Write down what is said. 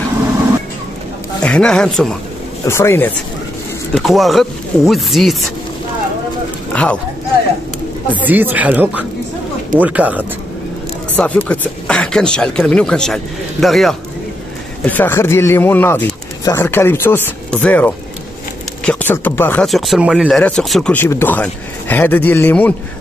هنا هانتوما الفرينات، الكواغط والزيت، هاو الزيت بحال هك والكاغط صافي. كنشعل، كنبني وكنشعل دغيا. الفاخر ديال الليمون ناضي، فاخر كاليبتوس zéro، كيقتل الطباخات ويقتل موالين العراس ويقتل كلشي بالدخان. هذا ديال الليمون.